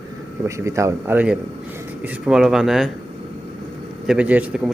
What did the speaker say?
Chyba się witałem, ale nie wiem. Jest już pomalowane. Tutaj będzie jeszcze tylko.